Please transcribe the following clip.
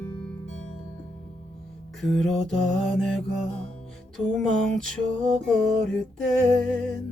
그러다 내가 도망쳐 버릴 땐.